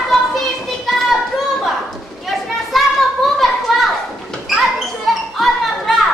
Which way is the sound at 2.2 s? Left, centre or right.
Centre.